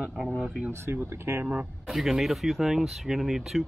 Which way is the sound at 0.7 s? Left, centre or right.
Right.